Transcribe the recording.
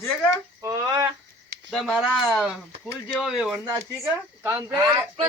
છે કે? ઓવે. તમારા ફૂલ જેવો વેવણના છે કે? કમ્પ્લીટ.